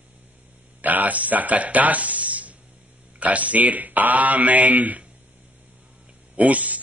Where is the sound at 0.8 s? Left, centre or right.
Right.